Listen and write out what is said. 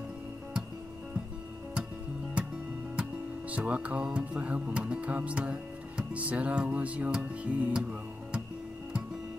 So I called for help, and when the cops left, they said I was your hero.